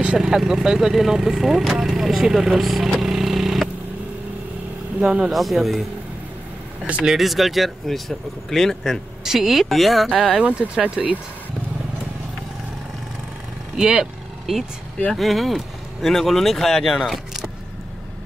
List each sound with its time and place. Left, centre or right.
0.2 s speech: centre
3.0 s vehicle: centre
5.0 s speech: centre
5.3 s speech: centre
7.1 s speech: centre
9.2 s speech: centre
10.7 s speech: right
13.7 s speech: centre
15.1 s speech: centre